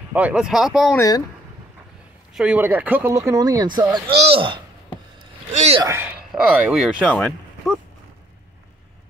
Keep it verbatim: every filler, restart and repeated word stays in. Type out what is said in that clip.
All right, let's hop on in. Show you what I got cooking looking on the inside. Ugh. Yeah. All right, we are showing. Boop.